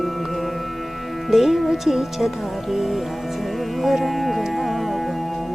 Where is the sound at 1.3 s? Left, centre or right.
Centre.